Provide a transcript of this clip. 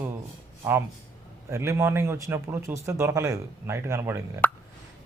ఆ early morning వచ్చినప్పుడు చూస్తే దొరకలేదు, నైట్ కనబడింది. కానీ.